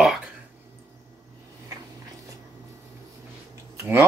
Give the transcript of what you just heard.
Fuck. Well,